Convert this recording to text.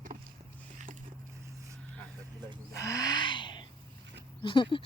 อ่ะแบบนี้เลย